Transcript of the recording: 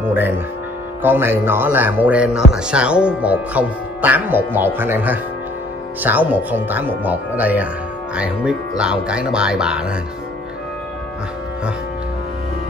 Model con này nó là model nó là 610811 anh em ha. 610811 ở đây à, ai không biết lao cái nó bay bà nữa.